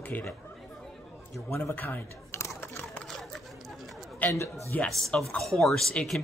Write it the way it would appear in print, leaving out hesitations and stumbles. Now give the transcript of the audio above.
It. You're one of a kind. And yes, of course, it can